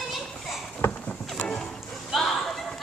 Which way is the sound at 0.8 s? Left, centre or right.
Left.